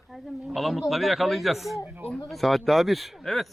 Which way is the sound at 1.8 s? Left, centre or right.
Right.